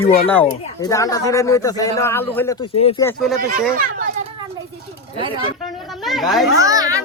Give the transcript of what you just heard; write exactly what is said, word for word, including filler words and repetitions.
নাও, এই যে আন্ডা ছিঁড়ে নিয়ে হইতাছে, এনে আলু ফেলে তুইছে, পেঁয়াজ ফেলে তুইছে। গাইস।